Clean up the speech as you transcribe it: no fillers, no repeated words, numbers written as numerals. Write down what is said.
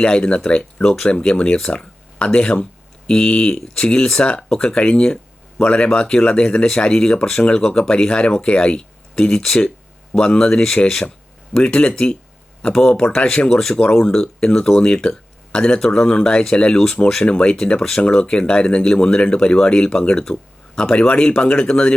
ായിരുന്നത്രേ doctor MK Muneer sir. അദ്ദേഹം ഈ ചികിത്സ ഒക്കെ കഴിഞ്ഞ് വളരെ ബാക്കിയുള്ള അദ്ദേഹത്തിൻ്റെ ശാരീരിക പ്രശ്നങ്ങൾക്കൊക്കെ പരിഹാരമൊക്കെയായി തിരിച്ച് വന്നതിന് ശേഷം വീട്ടിലെത്തി. അപ്പോൾ പൊട്ടാഷ്യം കുറച്ച് കുറവുണ്ട് എന്ന് തോന്നിയിട്ട് അതിനെ തുടർന്നുണ്ടായ ചില ലൂസ് മോഷനും വയറ്റിൻ്റെ പ്രശ്നങ്ങളുമൊക്കെ ഉണ്ടായിരുന്നെങ്കിലും ഒന്ന് രണ്ട് പരിപാടിയിൽ പങ്കെടുത്തു. ആ പരിപാടിയിൽ പങ്കെടുക്കുന്നതിന്